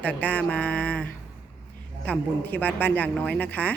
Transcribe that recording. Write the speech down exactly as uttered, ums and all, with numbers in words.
ตะกร้ามา ทำบุญที่วัดบ้านยางน้อยนะคะ